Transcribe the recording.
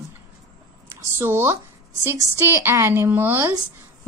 So 60 animals.